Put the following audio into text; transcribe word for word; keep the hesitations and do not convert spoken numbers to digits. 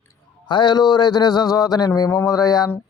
Hi hello రైతు నేస్తం స్వాగతం. నేను మీ మొహమ్మద్ రయాన్.